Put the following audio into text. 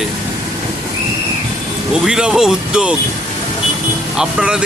অভিনব উদ্যোগ আপনারা।